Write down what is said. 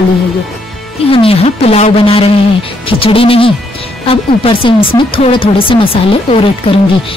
है ये। हम यहाँ पुलाव बना रहे हैं, खिचड़ी नहीं। अब ऊपर से हम इसमें थोड़े थोड़े से मसाले और ऐड करूंगी।